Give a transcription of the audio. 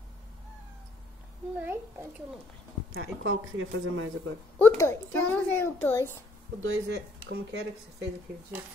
Não é importante o número. Tá, e qual que você quer fazer mais agora? O 2. Eu não sei o 2. O 2 é... Como que era que você fez aquele dia?